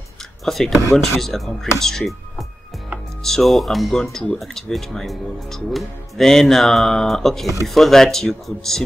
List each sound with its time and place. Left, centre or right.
0.5 s speech: centre